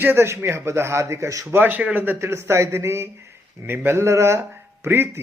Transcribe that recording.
ವಿಜಯದಶಮಿ ಹಬ್ಬದ ಹಾರ್ದಿಕ ಶುಭಾಶಯಗಳನ್ನು ತಿಳಿಸ್ತಾ ಇದ್ದೀನಿ. ನಿಮ್ಮೆಲ್ಲರ ಪ್ರೀತಿ.